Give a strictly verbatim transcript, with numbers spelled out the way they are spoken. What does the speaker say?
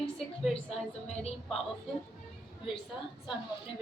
Sikh Virsa is a very powerful ورثہ۔ سانوں اپنے۔